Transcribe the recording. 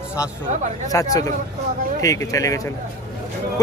700. 700 तक. ठीक है, चलेगा, चलो.